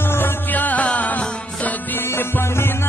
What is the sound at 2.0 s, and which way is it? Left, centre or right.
Music, left.